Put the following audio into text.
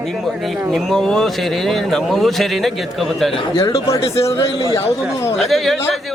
ನಿಮ್ಮವೂ ಸೇರಿ ನಮ್ಮವೂ ಸೇರಿನೇ ಗೆದ್ಕೊಬರ್ತಾರೆ. ಎರಡು ಪಾರ್ಟಿ ಸೇರಿದ್ರೆ ಇಲ್ಲಿ ಯಾವುದೂ ಅದೇ ಹೇಳ್ತಾ ಇದ್ದೀವಿ.